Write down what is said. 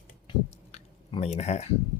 นี่นะฮะ